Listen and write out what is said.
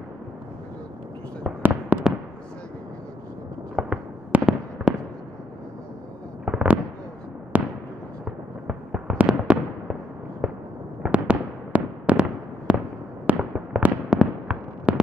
Capito? Tu stai sbagliando. E sai che quello sono tutti a là, là, là, là, cosa, tutto questo.